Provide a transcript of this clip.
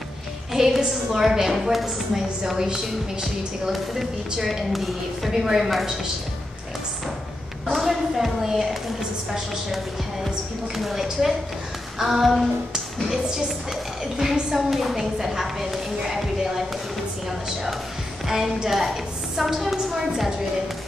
Hey, this is Laura Vandervoort. This is my Zoe shoot. Make sure you take a look for the feature in the February-March issue. Thanks. Modern Family, I think, is a special show because people can relate to it. It's just, there's so many things that happen in your everyday life that you can see on the show. And it's sometimes more exaggerated.